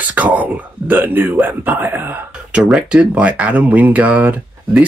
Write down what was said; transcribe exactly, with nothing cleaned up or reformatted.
Kong, The New Empire. Directed by Adam Wingard, this